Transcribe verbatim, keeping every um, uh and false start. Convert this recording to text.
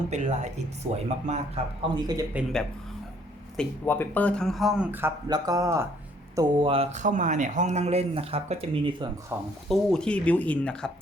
เป็นลายอิฐสวยมากๆครับ ห้องนี้ก็จะเป็นแบบ ติดวอลเปเปอร์ทั้งห้องครับ แล้วก็ตัวเข้ามาเนี่ยห้องนั่งเล่นนะครับ ก็จะมีในส่วนของตู้ที่ built-in นะครับ